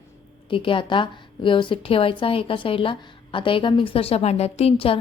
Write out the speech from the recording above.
ठीक आहे, आता व्यवस्थित ठेवायचं आहे एका साईडला. आता एका मिक्सरच्या भांड्यात 3-4.